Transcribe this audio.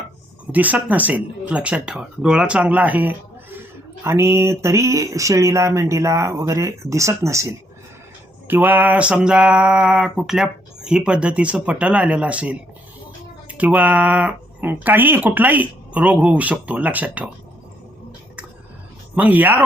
दिसत नसेल, लक्षात ठेवा, डोळा चांगला आहे आणि तरी शेळीला, मेंढीला वगैरे दिसत नसेल किंवा समजा कुठल्या ही पद्धतीचं पटल आलेलं असेल किंवा काही कुठलाही रोग होऊ शकतो, लक्षात ठेवा. मग या.